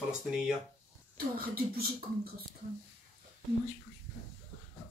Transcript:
الفلسطينية. Toi, arrête de bouger comme une grosse conne. Moi, je bouge pas.